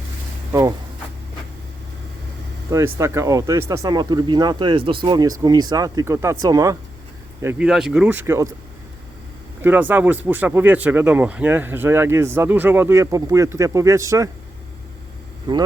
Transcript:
O, to jest taka, o, to jest ta sama turbina, to jest dosłownie z Cumminsa, tylko ta co ma, jak widać, gruszkę, która zawór spuszcza powietrze, wiadomo, nie? Że jak jest za dużo ładuje, pompuje tutaj powietrze. No.